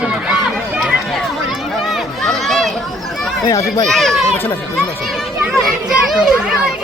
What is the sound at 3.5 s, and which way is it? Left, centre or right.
Speech, left.